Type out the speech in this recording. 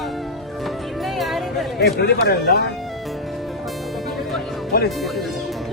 ಇನ್ನ ಯಾರಿದ್ದಾರೆ? ಏ ಪ್ರದೀಪ್ ಇಲ್ಲ ಪೊಲೀಸ್.